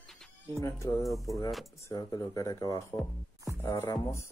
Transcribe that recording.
Y nuestro dedo pulgar se va a colocar acá abajo. Agarramos.